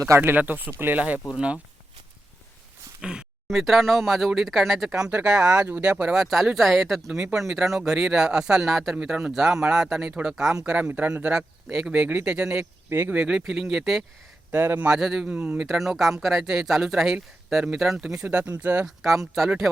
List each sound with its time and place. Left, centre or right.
0.2 s speech: right
3.0 s speech: centre
6.1 s speech: centre
10.8 s speech: right
12.0 s speech: right
12.3 s speech: centre
12.9 s speech: right
13.1 s speech: centre
14.5 s a man's voice: right
14.9 s speech: centre
15.3 s speech: right
15.6 s speech: centre
18.3 s speech: right
18.9 s speech: centre